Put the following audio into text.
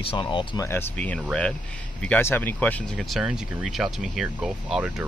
Nissan Altima SV in red. If you guys have any questions or concerns, you can reach out to me here at Gulf Auto.